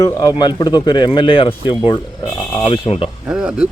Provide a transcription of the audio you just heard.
മൽപ്പിടുത്തൊക്കെ ഒരു MLA arrest ചെയ്യുമ്പോൾ ആവശ്യമുണ്ടോ? അത്.